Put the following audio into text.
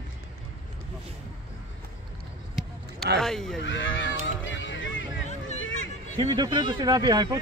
Aj, aj, aj. Čimi dopredu si nabiehaj, poď.